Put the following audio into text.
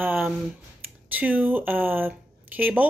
Two cable.